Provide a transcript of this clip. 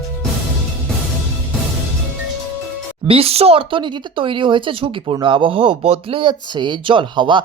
বিশ্ব অর্থনীতিতে তৈরি হয়েছে ঝুঁকিপূর্ণ আবহ, বদলে যাচ্ছে জল হাওয়া।